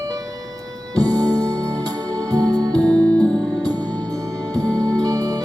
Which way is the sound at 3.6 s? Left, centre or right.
Right.